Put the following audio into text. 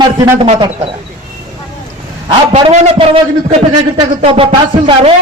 ಮಾಡ್ತೀನಿ ಅಂತ ಮಾತಾಡ್ತಾರೆ. ಆ ಬಡವನ ಪರವಾಗಿ ನಿಂತ್ಕೋಬೇಕಾಗಿರ್ತಕ್ಕಂಥ ಒಬ್ಬ ತಹಸೀಲ್ದಾರು.